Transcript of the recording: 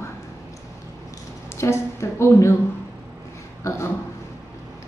Chester. Oh no. Uh-oh.